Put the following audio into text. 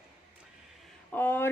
और।